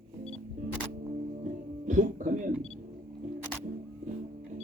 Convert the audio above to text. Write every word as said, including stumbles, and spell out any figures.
툭 하면.